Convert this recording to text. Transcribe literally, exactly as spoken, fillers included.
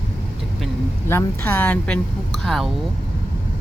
จะเป็นลำธารเป็นภูเขา